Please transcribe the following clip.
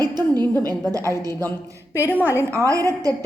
அனைத்தும் நீங்கும் என்பது ஐதீகம். பெருமாளின் 1008